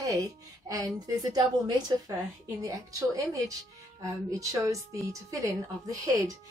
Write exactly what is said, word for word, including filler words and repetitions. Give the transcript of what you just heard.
And there's a double metaphor in the actual image. Um, it shows the tefillin of the head.